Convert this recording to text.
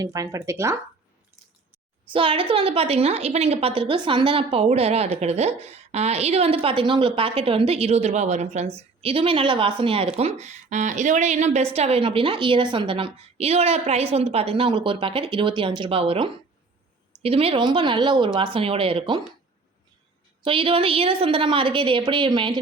நீங்கள் பயன்படுத்திக்கலாம். ஸோ அடுத்து வந்து பார்த்திங்கன்னா இப்போ நீங்கள் பார்த்துருக்கிறது சந்தன பவுடராக இருக்கிறது. இது வந்து பார்த்திங்கன்னா உங்களுக்கு பேக்கெட் வந்து 20 ரூபா வரும் ஃப்ரெண்ட்ஸ். இதுவுமே நல்ல வாசனையாக இருக்கும். இதை விட இன்னும் பெஸ்ட்டாக வேணும் அப்படின்னா ஈர சந்தனம். இதோட ப்ரைஸ் வந்து பார்த்திங்கன்னா உங்களுக்கு ஒரு பேக்கெட் 25 ரூபா வரும். இதுவுமே ரொம்ப நல்ல ஒரு வாசனையோடு இருக்கும். ஸோ இது வந்து ஈர சந்தனமாக இருக்குது. இது எப்படி மெயின்டைன்